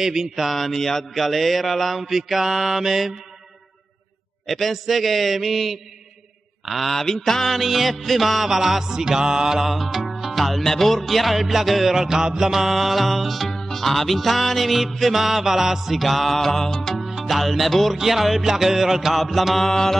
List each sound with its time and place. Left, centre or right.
0.0 s music: centre
0.5 s music: centre
4.5 s music: centre
6.9 s mantra: centre
7.5 s music: centre; by 9.6 s right
9.6 s music: centre
15.1 s music: centre
17.0 s music: centre
17.9 s music: centre
19.6 s mantra: centre